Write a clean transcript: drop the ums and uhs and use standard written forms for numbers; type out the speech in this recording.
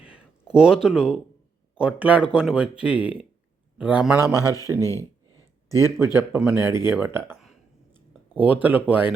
కోతులు కొట్లాడుకొని వచ్చి రమణ మహర్షిని తీర్పు చెప్పమని అడిగేవట. కోతులకు ఆయన.